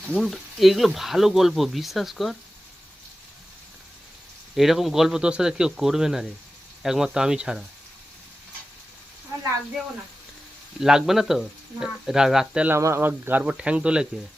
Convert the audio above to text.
উল্টো এগুলো ভালো গল্প, বিশ্বাস কর। এরকম গল্প তোর সাথে কেউ করবে না রে, একমাত্র আমি ছাড়া। আমার লাগবেও না। লাগবে না তো? না। রাত্রেবেলা আমার গার পর ঠ্যাং তোলে কে?